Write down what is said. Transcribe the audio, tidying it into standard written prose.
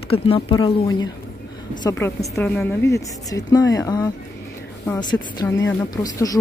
На поролоне. С обратной стороны она, видите, цветная, а с этой стороны она просто